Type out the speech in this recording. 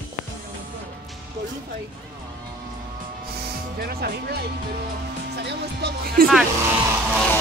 Con luz ahí. Yo no salí. Ahí, pero salíamos todos. Normal.